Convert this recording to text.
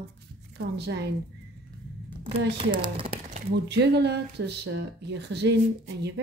Kan zijn dat je moet juggelen tussen je gezin en je werk.